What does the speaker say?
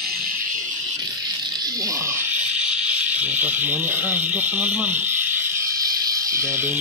Wah, ternyata semuanya anjlok teman-teman. Tidak ada yang